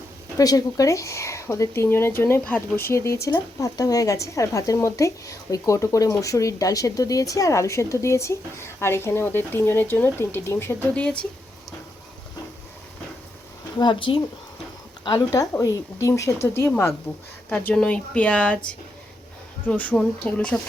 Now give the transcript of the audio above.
Pressure কুকারে ওদের তিনজনের জন্য ভাত বসিয়ে দিয়েছিলাম, ভাতটা হয়ে গেছে। আর ভাতের মধ্যে ওই কৌটো করে মুসুরির ডাল সেদ্ধ দিয়েছি আর আলু সেদ্ধ দিয়েছি। আর এখানে ওদের তিনজনের জন্য তিনটে ডিম সেদ্ধ দিয়েছি। ভাবছি আলুটা ওই ডিম সেদ্ধ দিয়ে মাখবো, তার জন্য ওই পেঁয়াজ রসুন এগুলো সব।